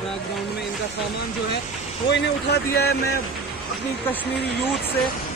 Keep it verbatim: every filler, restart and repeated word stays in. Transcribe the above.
Background में इनका सामान जो है वो इन्हें उठा दिया है। मैं अपनी कश्मीरी यूथ से।